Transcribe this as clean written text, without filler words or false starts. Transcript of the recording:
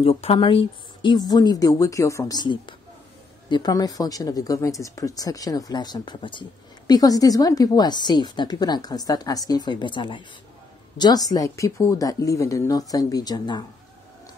Your primary, even if they wake you up from sleep, the primary function of the government is protection of lives and property. Because it is when people are safe that people can start asking for a better life. Just like people that live in the northern region now.